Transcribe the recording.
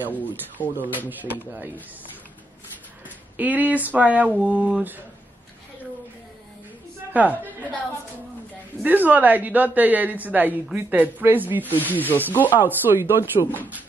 Firewood. Hold on, let me show you guys. It is firewood. Hello guys. Huh. Good afternoon, guys. This one I did not tell you anything that you greeted. Praise be to Jesus. Go out so you don't choke.